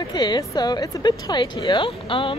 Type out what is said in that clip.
Okay, so it's a bit tight here.